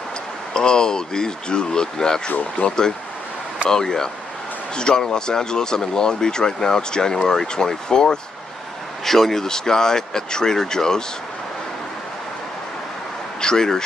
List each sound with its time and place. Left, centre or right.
0.6 s speech: centre
13.4 s speech: centre